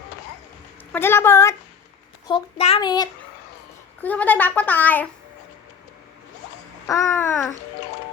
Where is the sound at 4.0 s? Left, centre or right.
Centre.